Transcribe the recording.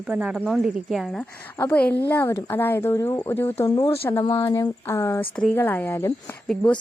ഇപ്പോൾ നടന്നുകൊണ്ടിരിക്കുകയാണ്. അപ്പോൾ എല്ലാവരും, അതായത് ഒരു 90% സ്ത്രീകളായാലും ബിഗ് ബോസ്.